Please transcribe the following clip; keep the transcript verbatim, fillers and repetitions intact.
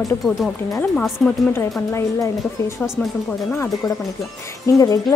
மட்டும் போதும் அப்படின்னாலும் மாஸ்க் மட்டுமே ட்ரை பண்ணலாம். இல்லை எனக்கு ஃபேஸ் வாஷ் மட்டும் போதும்னா அது கூட பண்ணிக்கலாம். நீங்கள் ரெகுலர்.